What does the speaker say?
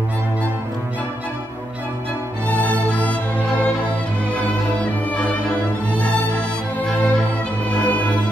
(no speech)